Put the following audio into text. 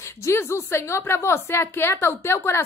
Diz o Senhor para você, aquieta o teu coração.